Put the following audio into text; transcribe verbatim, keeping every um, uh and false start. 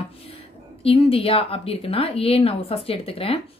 India அப்படி இருக்குன்னா ஏ நான் ஃபர்ஸ்ட் எடுத்துக்கிறேன்.